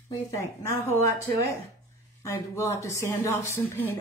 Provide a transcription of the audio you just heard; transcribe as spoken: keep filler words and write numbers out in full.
What do you think? Not a whole lot to it. I will have to sand off some paint.